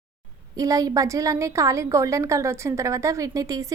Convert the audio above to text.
ఇలా ఈ బజ్జీలన్నీ కాలి golden colour వచ్చిన తర్వాత వీటిని తీసి